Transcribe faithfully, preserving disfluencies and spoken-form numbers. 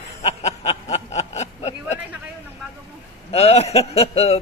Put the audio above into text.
Maghiwalay na kayo ng bago mo.